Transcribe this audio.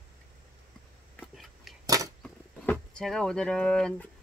이렇게. 제가 오늘은